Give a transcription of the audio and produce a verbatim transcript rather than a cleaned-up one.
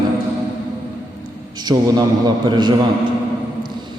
Що вона могла переживати?